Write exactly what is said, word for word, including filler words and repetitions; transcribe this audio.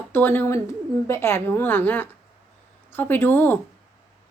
ตัวหนึ่งมันไปแอบอยู่ข้างหลังอะ เข้าไปดู